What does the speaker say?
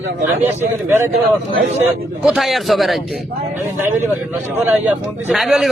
আমি আসছি এখানে বেড়াইতে, আমার ফোন দিছে। কোথায় আসছো বেড়াইতে? আমি নাইবেলি মার্কেট নসিবনা ইয়া ফোন দিছে। নাইবেলি।